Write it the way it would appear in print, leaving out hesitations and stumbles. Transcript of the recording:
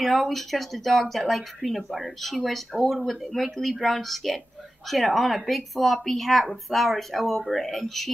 Can always trust a dog that likes peanut butter. She was old with wrinkly brown skin. She had on a big floppy hat with flowers all over it, and she